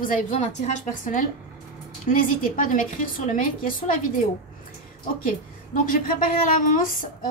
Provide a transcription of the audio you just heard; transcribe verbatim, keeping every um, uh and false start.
Vous avez besoin d'un tirage personnel, n'hésitez pas de m'écrire sur le mail qui est sous la vidéo. Ok, donc j'ai préparé à l'avance.